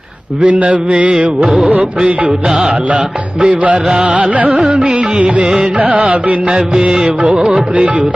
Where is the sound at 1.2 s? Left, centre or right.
Right.